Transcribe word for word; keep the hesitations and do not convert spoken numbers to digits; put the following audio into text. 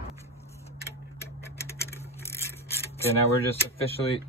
Okay, now we're just officially